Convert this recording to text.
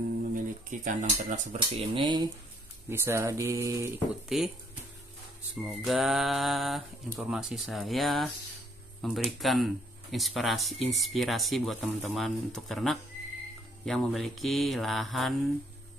Memiliki kandang ternak seperti ini bisa diikuti. Semoga informasi saya memberikan inspirasi buat teman-teman untuk ternak yang memiliki lahan.